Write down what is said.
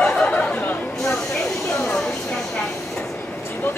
の整理券をお取りください。